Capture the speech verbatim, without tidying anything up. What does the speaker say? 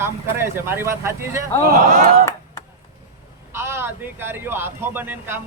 કામ કરે છે. મારી વાત સાચી છે? આ અધિકારીઓ હાથો બનીને કામ.